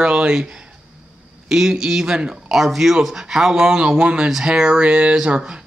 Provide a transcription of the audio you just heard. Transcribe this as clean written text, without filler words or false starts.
Even our view of how long a woman's hair is, or